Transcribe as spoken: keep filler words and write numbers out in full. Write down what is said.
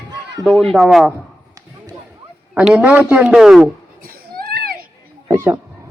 दोन धावा आणि नो चेंडू. अच्छा.